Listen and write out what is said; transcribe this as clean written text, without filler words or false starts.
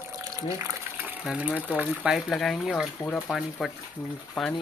ये नल में तो अभी पाइप लगाएंगे और पूरा पानी।